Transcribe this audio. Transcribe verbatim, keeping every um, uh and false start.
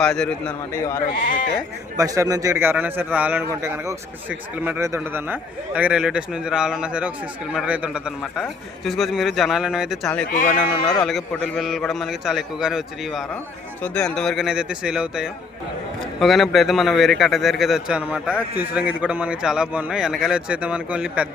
బాగా జరుగుతుంది అనమాట. ఈ వారం వచ్చేసి అయితే బస్ స్టాప్ నుంచి ఇక్కడికి ఎవరైనా సరే రావాలనుకుంటే కనుక ఒక సిక్స్ కిలోమీటర్ అయితే ఉంటుందన్న. అలాగే రైల్వే స్టేషన్ నుంచి రావాలన్నా సరే ఒక సిక్స్ కిలోమీటర్ అయితే ఉంటుంది అనమాట. చూసుకోవచ్చు మీరు, జనాలు అనేవి అయితే చాలా ఎక్కువగానే ఉన్నారు. అలాగే పొట్టేలు పిల్లలు కూడా మనకి చాలా ఎక్కువగానే వచ్చాయి ఈ వారం. చూద్దాం ఎంతవరకు అనేది అయితే సేల్ అవుతాయో. ఓకే, ఇప్పుడైతే మనం వేరే కట్ట దగ్గరికి అయితే వచ్చాం అనమాట. చూసడానికి ఇది కూడా మనకి చాలా బాగున్నాయి. వెనకాల వచ్చి అయితే మనకి ఓన్లీ పెద్ద.